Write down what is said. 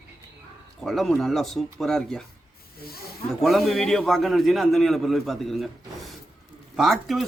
குழம்பு நல்லா சூப்பராக இருக்கியா. இந்த குழம்பு வீடியோ பார்க்கணும்னு நினச்சிங்கன்னா அந்த நிலைப்பில் போய் பார்த்துக்கிறோங்க. பார்க்கவே.